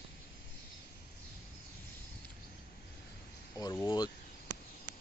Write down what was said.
और वो।